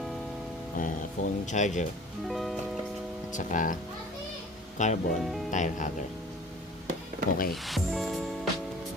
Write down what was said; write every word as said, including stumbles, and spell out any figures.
Uh, phone charger. At saka carbon tire hugger. Okay.